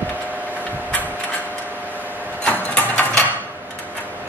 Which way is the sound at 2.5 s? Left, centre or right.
Centre.